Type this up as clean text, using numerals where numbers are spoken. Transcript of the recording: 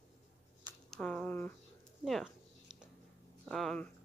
Yeah.